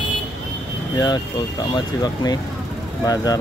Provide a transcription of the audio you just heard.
Ia ka·machibakni bajar.